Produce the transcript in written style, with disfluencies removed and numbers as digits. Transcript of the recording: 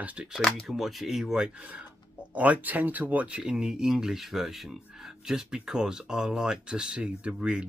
So you can watch it either way. I tend to watch it in the English version just because I like to see the really